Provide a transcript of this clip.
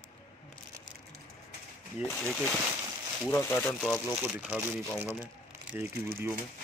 ये एक एक पूरा कार्टन तो आप लोगों को दिखा भी नहीं पाऊँगा मैं एक ही वीडियो में।